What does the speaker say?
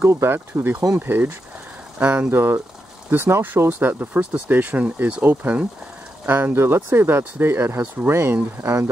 Go back to the home page, and this now shows that the first station is open. And let's say that today it has rained and